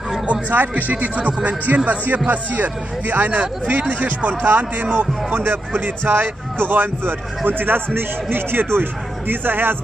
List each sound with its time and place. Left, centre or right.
0.3 s a man's voice: right